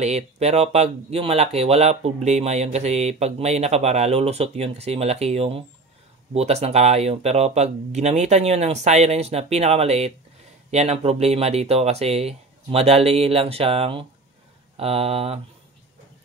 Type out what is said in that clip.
Pero pag yung malaki, wala problema yun kasi pag may nakabara, lulusot yun kasi malaki yung butas ng karayom. Pero pag ginamitan nyo ng syringe na pinakamaliit, yan ang problema dito kasi madali lang siyang